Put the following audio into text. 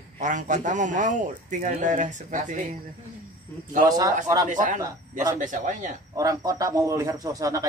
Orang kota mah mau tinggal di daerah seperti ini. Kalau asli pedesaan, orang kota, biasa-biasa wae nya. Orang kota mau lihat suasana.